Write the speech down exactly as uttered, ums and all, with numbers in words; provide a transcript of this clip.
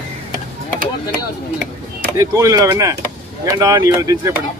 ஏய் தோல் இல்லடா, என்ன ஏன்டா நீ வேற டென்ஷனே பண்ண.